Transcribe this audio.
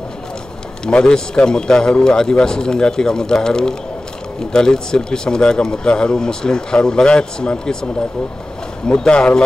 मधेसका मुद्दाहरू, आदिवासी जनजातिका मुद्दाहरू, दलित शिल्पी समुदायका मुद्दाहरू, मुस्लिम थारू लगायत सीमान्तकृत समुदायको मुद्दाहरूलाई।